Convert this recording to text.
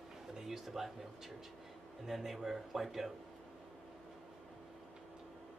That they used to blackmail the church. And then they were wiped out.